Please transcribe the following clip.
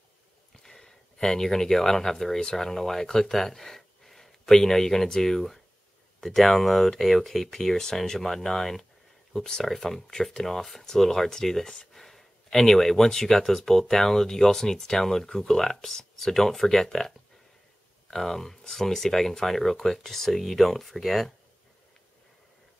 And you're going to go, I don't have the eraser, I don't know why I clicked that. But you know, you're going to do the download AOKP or CyanogenMod 9. Oops, sorry if I'm drifting off. It's a little hard to do this. Anyway, once you got those both downloaded, you also need to download Google Apps. So don't forget that. So let me see if I can find it real quick, just so you don't forget.